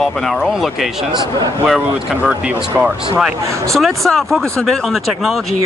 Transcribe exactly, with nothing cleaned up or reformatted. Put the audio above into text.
Open our own locations where we would convert people's cars. Right. So let's uh, focus a bit on the technology.